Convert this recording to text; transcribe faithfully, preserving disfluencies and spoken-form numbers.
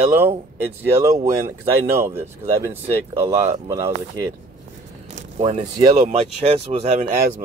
Yellow, it's yellow when, because I know this, because I've been sick a lot when I was a kid. When it's yellow, my chest was having asthma.